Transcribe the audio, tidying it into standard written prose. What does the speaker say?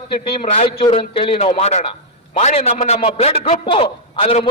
Team Raichur ಅಂತೇಳಿ ನಾವು ಮಾಡೋಣ. ಮಾಡಿ ನಮ್ಮ ನಮ್ಮ ಬ್ಲಡ್ ಗ್ರೂಪ್ ಅದರ.